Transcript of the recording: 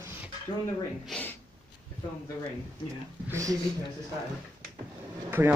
Do you remember The Ring? The film The Ring? Yeah. Do you see Beacon has started? Putting.